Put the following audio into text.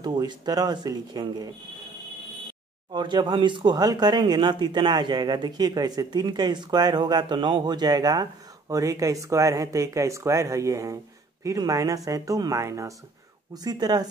2, इस तरह से लिखेंगे। और जब हम इसको हल करेंगे ना तो इतना आ जाएगा। देखिए कैसे, 3 का स्क्वायर होगा तो 9 हो जाएगा और 1 का स्क्वायर है तो 1 का स्क्वायर है ये है, फिर माइनस है तो माइनस। उसी तरह।